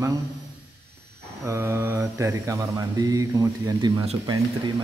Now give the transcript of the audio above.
Memang dari kamar mandi kemudian dimasuk pantry.